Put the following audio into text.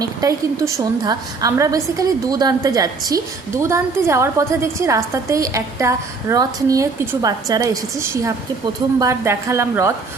অনেকটাই কিন্তু সন্ধ্যা। আমরা বেসিক্যালি দুধ আনতে যাচ্ছি। দুধ আনতে যাওয়ার পথে দেখছি রাস্তাতেই একটা রথ নিয়ে কিছু বাচ্চারা এসেছে। শিহাবকে প্রথমবার দেখালাম রথ।